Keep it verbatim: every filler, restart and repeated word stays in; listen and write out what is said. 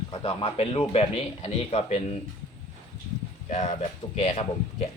ก็จะออกมาเป็นรูปแบบนี้ อันนี้ก็เป็น แบบตุ๊กแกครับผมแกะ